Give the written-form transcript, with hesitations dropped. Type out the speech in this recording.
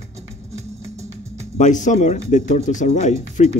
By summer, the turtles arrive frequently.